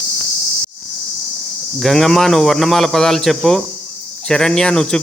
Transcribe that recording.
గంగమ్మ, నువ్వు వర్ణమాల పదాలు చెప్పు. చరణ్య, నువ్వు.